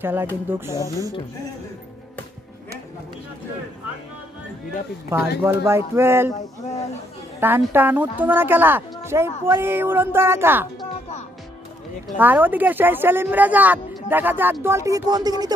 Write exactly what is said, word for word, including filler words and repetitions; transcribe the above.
খেলা কিন্তু পাঁচ ball by twelve, টান টান উত্তেজনা খেলা, সেই পরি উড়ন্ত একা। আর ওদিকে সেই সেলিম রেজাক, দেখা যাক দলটিকে কোন দিকে নিতে।